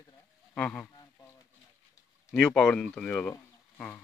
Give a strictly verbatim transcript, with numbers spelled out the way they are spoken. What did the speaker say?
ಹಾಂ ಹಾಂ ನೀವು ಪಾವಗಡದಿಂದ ತಂದಿರೋದು. ಹಾಂ.